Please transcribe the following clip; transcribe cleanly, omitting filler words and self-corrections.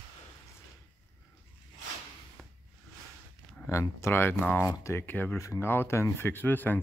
And try now take everything out and fix this and